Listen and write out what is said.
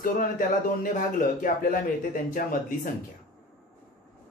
करून आणि त्याला 2ने भागलं की आपल्याला मिळते त्यांच्यामधली संख्या.